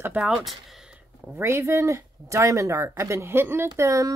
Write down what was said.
About Raven Diamond Art. I've been hinting at them.